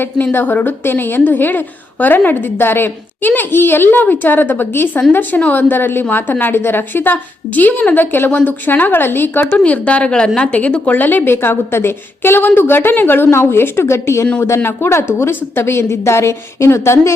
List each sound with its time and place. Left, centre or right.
0.0 s a woman's voice: left
9.5 s a woman's voice: left